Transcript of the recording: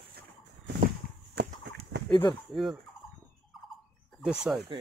इधर इधर, this side.